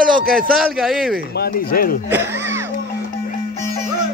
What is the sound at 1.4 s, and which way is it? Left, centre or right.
Speech, left.